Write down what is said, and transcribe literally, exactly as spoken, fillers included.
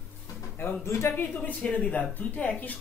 এখন দুইটাকেই তুমি ছেড়ে দিলা, দুইটা একই।